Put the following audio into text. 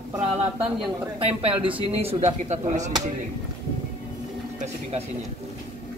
Peralatan yang tertempel di sini sudah kita tulis di sini spesifikasinya.